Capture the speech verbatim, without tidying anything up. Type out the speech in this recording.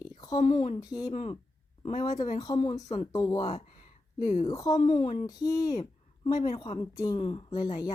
ข้อมูลที่ ไม่ว่าจะเป็นข้อมูลส่วนตัว หรือข้อมูลที่ไม่เป็นความจริงหลายๆอย่าง